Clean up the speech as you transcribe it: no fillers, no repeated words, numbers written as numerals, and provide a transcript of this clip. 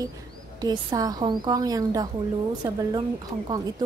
desa Hong Kong yang dahulu sebelum Hong Kong itu.